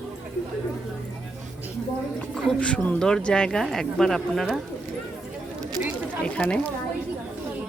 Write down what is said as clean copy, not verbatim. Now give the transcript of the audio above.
খুব সুন্দর জায়গা, একবার আপনারা এখানে।